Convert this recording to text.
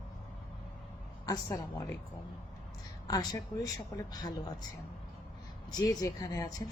আসসালামু আলাইকুম। আশা করি সকলে ভালো আছেন। যে যেখানে আছেন।